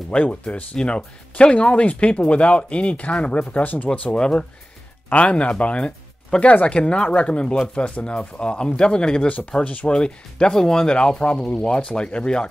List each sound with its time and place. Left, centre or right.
0.1 s speech: left
0.7 s speech: left
4.1 s speech: left
9.5 s speech: left
9.8 s speech: left